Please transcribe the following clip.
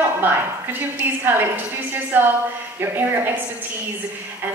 Don't mind, could you please kindly introduce yourself, your area of expertise, and